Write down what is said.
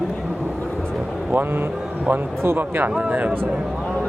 1, 1, 2밖에 안 되네, 여기서.